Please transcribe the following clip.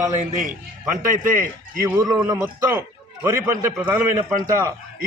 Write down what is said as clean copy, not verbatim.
అయింది. పంట అయితే ఈ ఊర్లో ఉన్న మొత్తం వరి పంట ప్రధానమైన పంట.